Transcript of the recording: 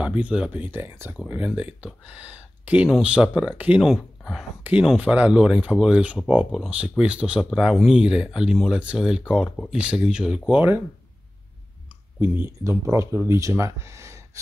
L'abito della penitenza, come abbiamo detto, che non farà allora in favore del suo popolo, se questo saprà unire all'immolazione del corpo il sacrificio del cuore? Quindi Don Prospero dice, ma